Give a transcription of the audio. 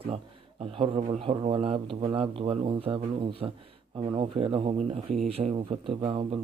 الحر بالحر والعبد بالعبد والأنثى بالأنثى، ومن عفي له من أخيه شيء فاتباع.